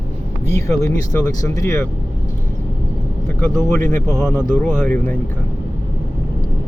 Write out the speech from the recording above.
В'їхали в місто Олександрія. Така доволі непогана дорога, рівненька.